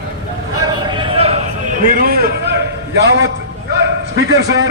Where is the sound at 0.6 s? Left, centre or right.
Centre.